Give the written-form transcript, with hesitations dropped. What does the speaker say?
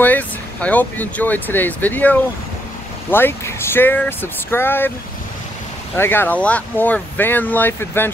Anyways, I hope you enjoyed today's video. Like, share, subscribe. I got a lot more van life adventures.